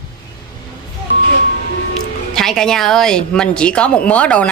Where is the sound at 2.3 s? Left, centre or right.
Centre.